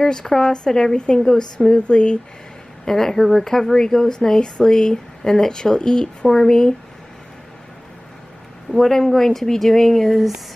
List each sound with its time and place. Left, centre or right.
0.0 s a woman's voice: centre
1.8 s a woman's voice: left
2.8 s speech: centre
8.7 s speech: centre